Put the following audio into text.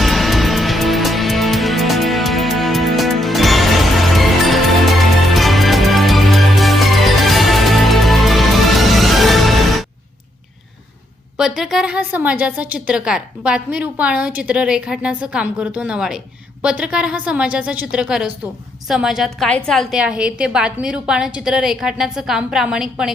पत्रकार हा समाजाचा चित्रकार, बातमी रूपानं चित्र रेखाटण्याचं काम करतो नवाळे. पत्रकार हा समाजाचा चित्रकार असतो. समाजात काय चालते आहे ते बातमी रूपानं चित्र रेखाटण्याचं काम प्रामाणिकपणे.